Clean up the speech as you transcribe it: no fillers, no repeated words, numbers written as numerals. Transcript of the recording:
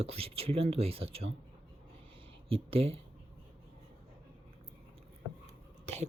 97년도에 있었죠. 이때.